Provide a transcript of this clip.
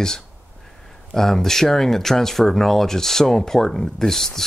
The sharing and transfer of knowledge is so important. This